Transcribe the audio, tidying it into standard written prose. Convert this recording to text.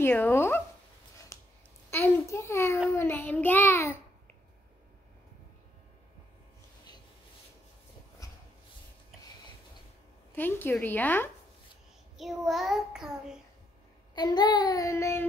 You. I'm down, I'm down. Thank you, Ria. You're welcome. I'm down, I'm